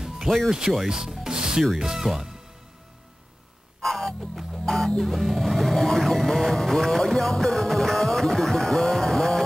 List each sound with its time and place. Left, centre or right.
0.0 s music: centre
0.8 s rub: centre
1.8 s speech: centre
3.8 s music: centre
4.6 s music: centre
6.5 s speech: centre
7.2 s music: centre